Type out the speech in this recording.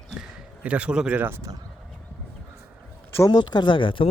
এটা 16 ফিটের রাস্তা। চমৎকার জায়গা।